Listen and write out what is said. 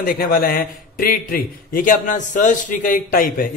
देखने वाले हैं ट्री। ये क्या अपना सर्च ट्री का एक टाइप है।